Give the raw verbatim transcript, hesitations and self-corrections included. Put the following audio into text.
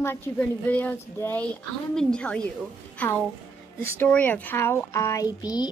Back to a brand new video. Today I'm going to tell you how the story of how I beat.